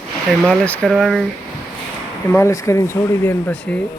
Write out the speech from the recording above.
એ માલિશ કરવાની, એ માલિશ કરીને છોડી દે ને પછી.